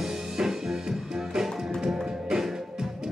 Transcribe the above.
(no speech)